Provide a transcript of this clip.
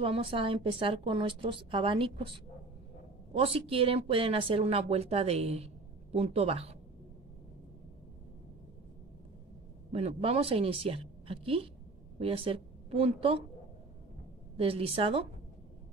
Vamos a empezar con nuestros abanicos, o si quieren pueden hacer una vuelta de punto bajo. Bueno, vamos a iniciar. Aquí voy a hacer punto deslizado.